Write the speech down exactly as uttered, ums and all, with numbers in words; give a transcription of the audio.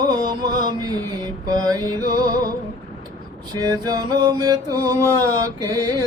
আমি পাই গো, সে জনমে তোমাকে।